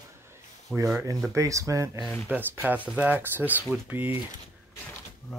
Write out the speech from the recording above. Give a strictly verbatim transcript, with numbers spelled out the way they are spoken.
We are in the basement, and best path of access would be